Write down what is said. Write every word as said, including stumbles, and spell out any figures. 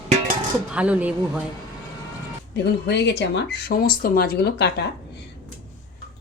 খুব ভালো লেবু হয়। দেখুন, হয়ে গেছে আমার সমস্ত মাছগুলো কাটা।